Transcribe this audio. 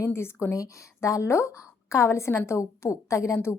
తీసుకొని దానిలో కావలసినంత ఉప్పు, తగినంత.